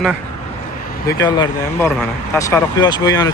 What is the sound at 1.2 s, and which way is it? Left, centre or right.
Speech, centre.